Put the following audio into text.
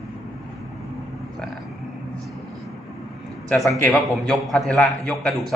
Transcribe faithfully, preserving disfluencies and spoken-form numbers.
สาม สี่ จะสังเกตว่าผมยก patella ยกกระดูก